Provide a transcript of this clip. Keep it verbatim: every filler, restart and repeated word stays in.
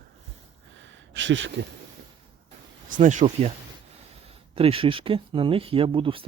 Шишки. Знайшов я три шишки, на них я буду.